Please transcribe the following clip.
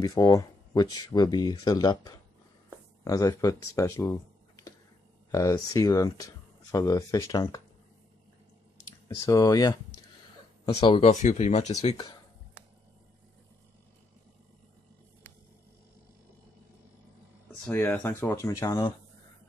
Before, which will be filled up as I've put special sealant for the fish tank. So yeah, that's all we got for you pretty much this week. So yeah, thanks for watching my channel.